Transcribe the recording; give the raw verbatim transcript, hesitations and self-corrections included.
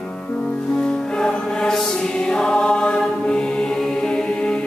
Have mercy on me.